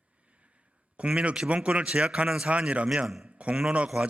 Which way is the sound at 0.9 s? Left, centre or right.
Right.